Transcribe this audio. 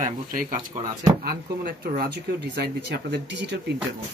Embroidery কাজ করা আছে। আনকমন একটা রাজকীয় ডিজাইন দিচ্ছি আপনাদের ডিজিটাল প্রিন্টের মধ্যে।